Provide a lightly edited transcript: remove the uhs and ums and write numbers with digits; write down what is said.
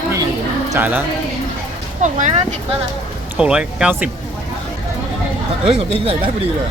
จ่ายแล้ว 650ป่ะล่ะ 690 เฮ้ยผมจะใส่ได้พอดีเลย